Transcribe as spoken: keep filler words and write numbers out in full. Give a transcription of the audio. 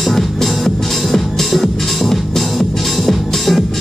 (no speech)